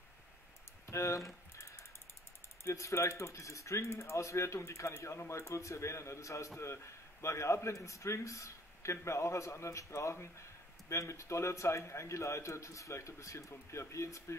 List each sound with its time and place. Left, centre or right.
0.8 s speech: left
2.6 s speech: left